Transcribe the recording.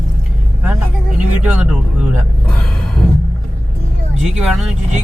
വേണ്ട, ഇനി വീട്ടിൽ വന്നിട്ട് വിടാം. ജിക്ക് വേണമെന്ന് വെച്ചാൽ.